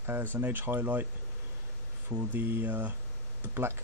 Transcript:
as an edge highlight for the black